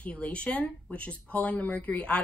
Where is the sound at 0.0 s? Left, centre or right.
Left.